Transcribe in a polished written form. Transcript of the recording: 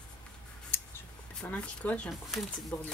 Je vais couper pendant qu'il colle, je vais me couper une petite bordure.